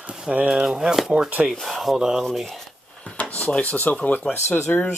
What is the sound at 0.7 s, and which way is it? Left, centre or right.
Speech, centre.